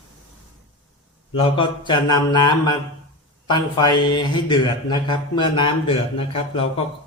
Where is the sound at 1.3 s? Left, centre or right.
Centre.